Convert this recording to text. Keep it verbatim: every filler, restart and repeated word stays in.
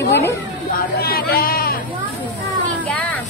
Ibu ini? Ada. Tiga.